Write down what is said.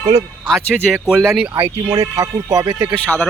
আছে যে কল্যাণী IT মোড়ের ঠাকুর কবে থেকে সাধারণ।